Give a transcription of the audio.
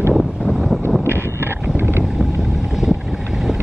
(no speech)